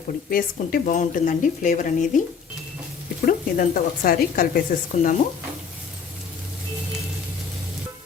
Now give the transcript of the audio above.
పొడి వేసుకుంటే బాగుంటుందండి ఫ్లేవర్ అనేది. ఇప్పుడు ఇదంతా ఒకసారి కలిపేసేసుకుందాము.